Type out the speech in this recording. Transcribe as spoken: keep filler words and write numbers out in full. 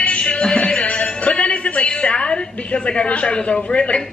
But then is it like sad? Because like I wish I was over it? Like.